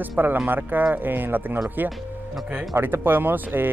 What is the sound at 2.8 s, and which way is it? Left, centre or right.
Speech, right.